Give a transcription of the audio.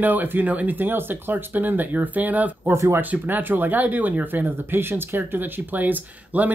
Know if you know anything else that Clarke's been in that you're a fan of, or if you watch Supernatural like I do and you're a fan of the Patience character that she plays, let me